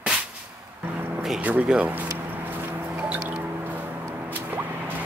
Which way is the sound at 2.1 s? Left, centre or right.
Right.